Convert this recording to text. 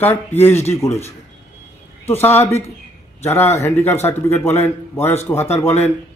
PhD করেছে। তো স্বাভাবিক, যারা হ্যান্ডিক্যাপ সার্টিফিকেট বলেন, বয়স্ক ভাতার বলেন,